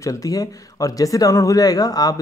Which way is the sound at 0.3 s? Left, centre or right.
Left.